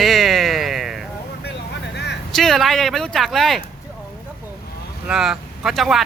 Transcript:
เอ๊ะ ชื่ออะไรยังไม่รู้จักเลย ชื่ออ๋องครับผม เหรอคนจังหวัด